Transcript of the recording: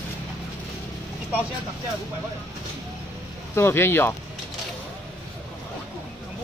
一包现在涨价500块。这么便宜哦。